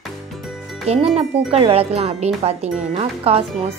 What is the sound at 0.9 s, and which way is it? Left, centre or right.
Speech, right.